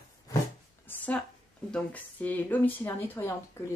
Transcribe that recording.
Ça, donc c'est l'eau micellaire nettoyante que les